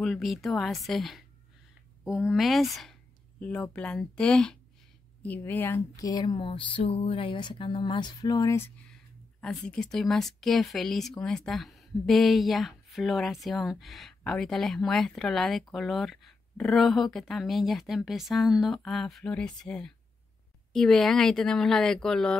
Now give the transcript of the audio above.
Bulbito hace un mes lo planté y vean qué hermosura, iba sacando más flores, así que estoy más que feliz con esta bella floración. Ahorita les muestro la de color rojo que también ya está empezando a florecer. Y vean, ahí tenemos la de color